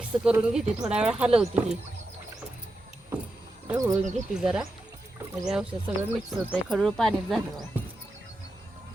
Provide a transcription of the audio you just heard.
Mix करून घेते, थोडा वेळ हलवते, ही ढवळून घेते जरा, म्हणजे औषध सगळं मिक्स होतंय. खडूळ पाणी झालं बघा.